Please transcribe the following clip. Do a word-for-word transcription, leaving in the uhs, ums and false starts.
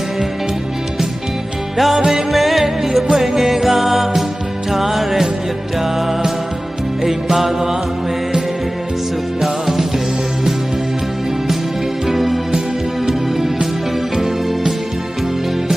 ဒါပေမဲ့ဒီအဖွဲ့ငယ်ကထားတဲ့မေတ္တာအိမ်ပါသွားမယ်ဆုတောင်းတယ်။